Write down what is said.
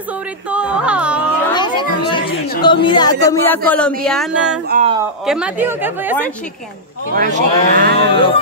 Sobre todo. Comida colombiana. ¿Qué más dijo que podía ser? Orange chicken. Orange chicken.